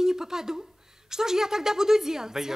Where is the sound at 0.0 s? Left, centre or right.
Centre.